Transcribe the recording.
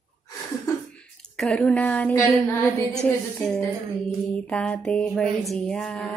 करुणानिधि मृदु चित्त ताते बड़ जिया।